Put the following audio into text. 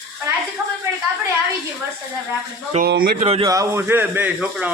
પણ આજે ખબર પડી કે આપણે આવી ગયો વરસાદ, હવે આપણે બહુ. તો મિત્રો, જો આવું છે બે છોકરા.